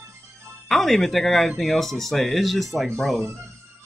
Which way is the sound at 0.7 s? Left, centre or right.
Centre.